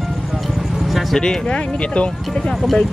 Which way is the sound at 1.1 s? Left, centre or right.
Centre.